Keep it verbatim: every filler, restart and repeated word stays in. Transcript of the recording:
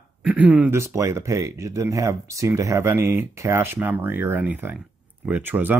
display the page. It didn't have seem to have any cache memory or anything, which was